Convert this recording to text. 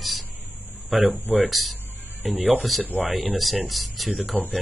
But it works in the opposite way, in a sense, to the compound.